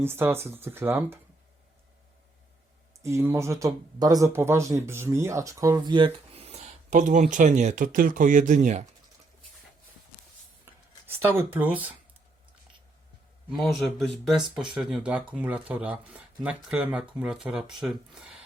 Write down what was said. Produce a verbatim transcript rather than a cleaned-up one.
Instalację do tych lamp. I może to bardzo poważnie brzmi, aczkolwiek podłączenie to tylko jedynie stały plus, może być bezpośrednio do akumulatora, na klemę akumulatora przy.